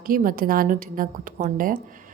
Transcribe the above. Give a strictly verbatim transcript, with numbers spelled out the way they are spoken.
ಮತ್ತು ನಾನು ತಿನ್ನೋಕೆ ಕುತ್ಕೊಂಡೆ.